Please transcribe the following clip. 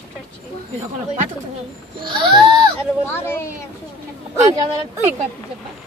Cuidado con los patos. Water. Ah, ya el pico.